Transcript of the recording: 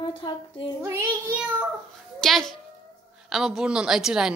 Taktım. Gel. Ama burnun acır anne.